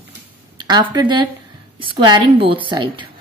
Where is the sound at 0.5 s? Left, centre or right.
Centre.